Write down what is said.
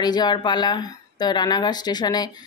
বাড়ি যাওয়ার পালা। তো রানাঘাট স্টেশনে।